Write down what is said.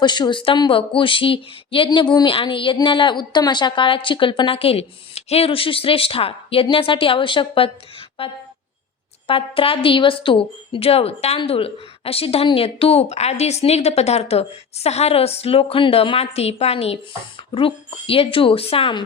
पशु, स्तंभ, कुश ही यज्ञभूमी आणि यज्ञाला उत्तम अशा काळाची कल्पना केली. हे ऋषिश्रेष्ठा, यज्ञासाठी आवश्यक पात्रादी वस्तू, जव, तांदूळ अशी धान्य, तूप आदी स्निग्ध पदार्थ, सहा रस, लोखंड, माती, पाणी, ऋक, यजु, साम.